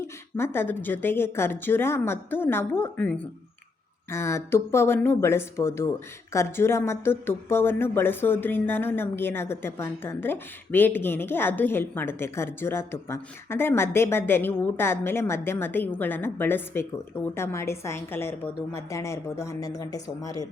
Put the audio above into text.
ಮತ್ತು ಅದ್ರ ಜೊತೆಗೆ ಖರ್ಜೂರ ಮತ್ತು ನಾವು ತುಪ್ಪವನ್ನು ಬಳಸ್ಬೋದು. ಖರ್ಜೂರ ಮತ್ತು ತುಪ್ಪವನ್ನು ಬಳಸೋದ್ರಿಂದನೂ ನಮಗೇನಾಗುತ್ತಪ್ಪ ಅಂತಂದರೆ ವೇಟ್ ಗೇನಿಗೆ ಅದು ಹೆಲ್ಪ್ ಮಾಡುತ್ತೆ ಖರ್ಜೂರ, ತುಪ್ಪ. ಅಂದರೆ ಮಧ್ಯೆ ಮಧ್ಯೆ ನೀವು ಊಟ ಆದಮೇಲೆ ಮಧ್ಯೆ ಮಧ್ಯೆ ಇವುಗಳನ್ನು ಬಳಸಬೇಕು. ಊಟ ಮಾಡಿ ಸಾಯಂಕಾಲ ಇರ್ಬೋದು, ಮಧ್ಯಾಹ್ನ ಇರ್ಬೋದು, 11 ಗಂಟೆ ಸುಮಾರು.